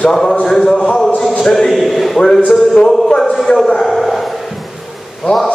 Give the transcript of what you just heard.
双方选手耗尽全力，为了争夺冠军腰带。好。